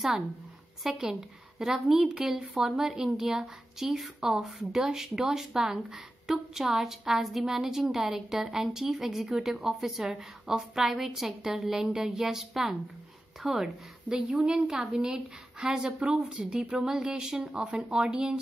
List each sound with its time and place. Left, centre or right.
0.8 s a woman's voice: centre
14.2 s a woman's voice: centre